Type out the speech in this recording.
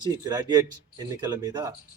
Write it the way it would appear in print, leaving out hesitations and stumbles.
Graduate ఎన్నికల మీద.